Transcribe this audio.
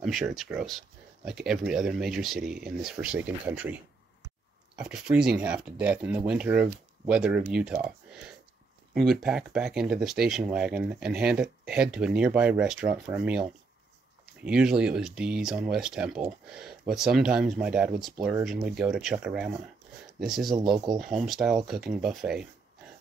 I'm sure it's gross, like every other major city in this forsaken country. After freezing half to death in the winter of weather of Utah, we would pack back into the station wagon and head to a nearby restaurant for a meal. Usually it was Dee's on West Temple, but sometimes my dad would splurge and we'd go to Chuck-A-Rama. This is a local home-style cooking buffet.